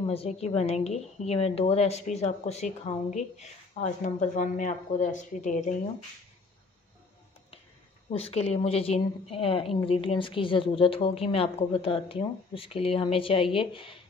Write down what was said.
मज़े की बनेगी। ये मैं दो रेसिपीज़ आपको सिखाऊंगी। आज नंबर 1 में आपको रेसिपी दे रही हूँ। उसके लिए मुझे जिन इंग्रेडिएंट्स की ज़रूरत होगी मैं आपको बताती हूँ। उसके लिए हमें चाहिए।